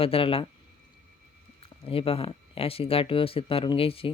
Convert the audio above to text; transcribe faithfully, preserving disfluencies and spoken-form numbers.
पदराला. हे पहा, अशी गाठ व्यवस्थित मारून घ्यायची.